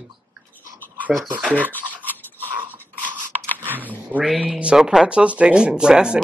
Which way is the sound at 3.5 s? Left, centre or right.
Right.